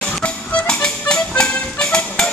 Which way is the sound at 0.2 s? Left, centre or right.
Centre.